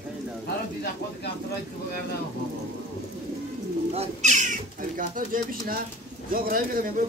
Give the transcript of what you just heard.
حالا دیده خود کفترای که بگرده. اگه کفتر جای بشینه، جا برای می‌گم.